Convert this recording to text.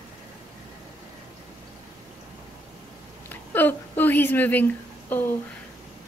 Oh, he's moving. Oh.